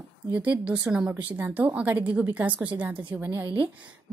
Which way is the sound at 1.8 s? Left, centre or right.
Right.